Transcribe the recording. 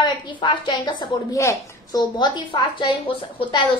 की fast charging का support भी है। सो बहुत ही फास्ट चार्जिंग होता है।